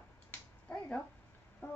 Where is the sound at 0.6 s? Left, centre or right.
Centre.